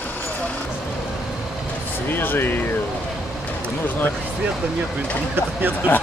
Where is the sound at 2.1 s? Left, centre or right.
Left.